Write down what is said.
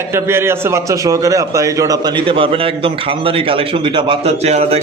একটা পেয়ারি আছে বাচ্চা সহকারে, আপনার এই জোড়া আপনার নিতে পারবেন। একদম খানদানি কালেকশন, দুইটা বাচ্চার চেহারা।